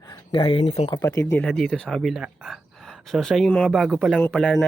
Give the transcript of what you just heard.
Gaya nitong kapatid nila dito sa kabila. So sa yung mga bago pa lang pala na